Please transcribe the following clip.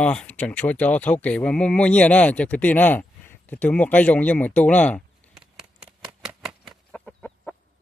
Tseem tshuav cov thaub kem uas muaj nyiaj na cov kwv tij na, tus twg muaj qaib zoo yeej meem tu na.